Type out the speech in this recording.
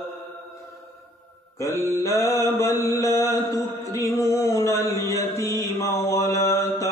كلا بل لا تكرمون اليتيم ولا.